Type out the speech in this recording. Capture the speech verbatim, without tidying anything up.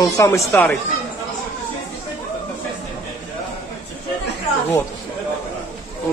Он самый старый. Вот.